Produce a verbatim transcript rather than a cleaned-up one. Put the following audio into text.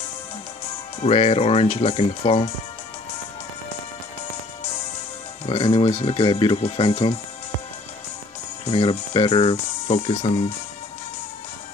Red, orange, like in the fall. But anyways, look at that beautiful Phantom. Trying to get a better focus on.